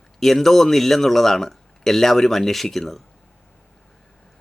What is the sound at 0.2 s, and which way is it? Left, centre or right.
Speech, centre.